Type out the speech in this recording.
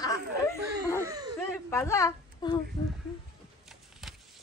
Pasa.